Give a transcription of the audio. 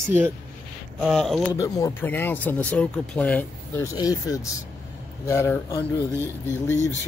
See it a little bit more pronounced on this okra plant. There's aphids that are under the leaves.